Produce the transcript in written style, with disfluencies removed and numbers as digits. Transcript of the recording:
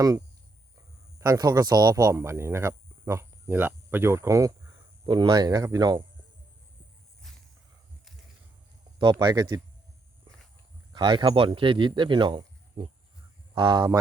ำทาง ธ.ก.ส. พร้อมบัดนี้นะครับเนาะ นี่ล่ะประโยชน์ของต้นไม้นะครับพี่น้อง ต่อไปก็สิขายคาร์บอนเครดิตเด้อพี่น้อง นี่ ป่าไม้